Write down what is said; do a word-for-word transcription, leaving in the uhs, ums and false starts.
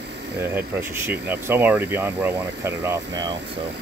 The head pressure shooting up, so I'm already beyond where I want to cut it off now. So.